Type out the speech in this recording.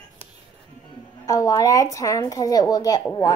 A lot at a time because it will get watery.